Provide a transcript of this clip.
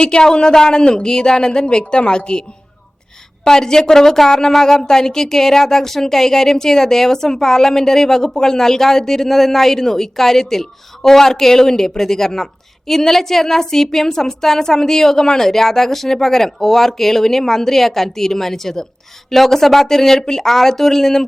ാവുന്നതാണെന്നും ഗീതാനന്ദൻ വ്യക്തമാക്കി. പരിചയക്കുറവ് കാരണമാകാം തനിക്ക് കെ രാധാകൃഷ്ണൻ കൈകാര്യം ചെയ്ത ദേവസ്വം, പാർലമെന്ററി വകുപ്പുകൾ നൽകാതിരുന്നതെന്നായിരുന്നു ഇക്കാര്യത്തിൽ OR കേളുവിന്റെ പ്രതികരണം. ഇന്നലെ ചേർന്ന CPM സംസ്ഥാന സമിതി യോഗമാണ് രാധാകൃഷ്ണന് പകരം OR കേളുവിനെ മന്ത്രിയാക്കാൻ തീരുമാനിച്ചത്. ലോക്സഭാ തിരഞ്ഞെടുപ്പിൽ ആലത്തൂരിൽ നിന്നും